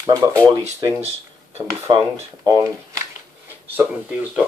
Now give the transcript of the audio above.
Remember, all these things can be found on supplementdeals.